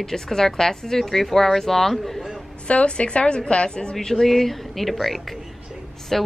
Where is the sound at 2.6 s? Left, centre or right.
Left.